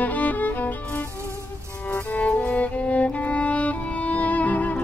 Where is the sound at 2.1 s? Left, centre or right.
Left.